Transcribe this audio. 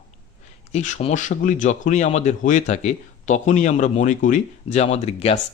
এই সমস্যাগুলি যখনই আমাদের হয়ে থাকে তখনই আমরা মনে করি যে আমাদের গ্যাস।